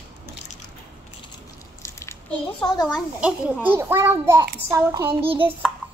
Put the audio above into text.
Is this all the ones that If you eat one of that sour candy, this.